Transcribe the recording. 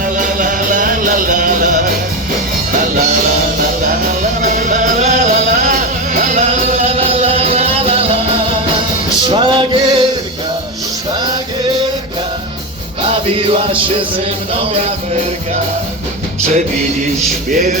La, la, la, la, la, la. La, la, la, la, la, la, la, la, la, la, la, la, la, la, la. Szwagierka, szwagierka, bawiła się ze mną jak merka. Czy widzisz?